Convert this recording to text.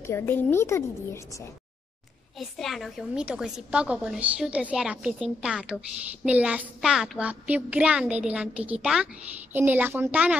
Del mito di Dirce. È strano che un mito così poco conosciuto sia rappresentato nella statua più grande dell'antichità e nella fontana.